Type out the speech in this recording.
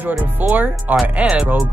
Jordan 4 RM Pro.